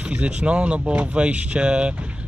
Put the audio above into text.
Fizyczną, no bo wejście